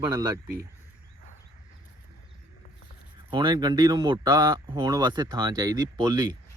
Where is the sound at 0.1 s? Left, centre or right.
Centre.